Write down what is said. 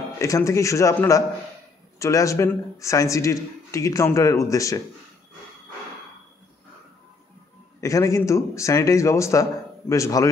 এখান থেকেই সোজা আপনারা চলে আসবেন সায়েন্স সিটির টিকিট কাউন্টারের উদ্দেশ্যে। এখানে কিন্তু স্যানিটাইজ ব্যবস্থা বেশ ভালোই।